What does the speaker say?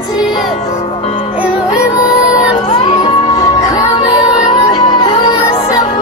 Tears in a river of tears. Cry me a river,